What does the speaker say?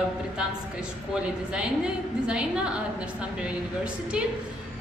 Британской школе дизайна от Northumbria University.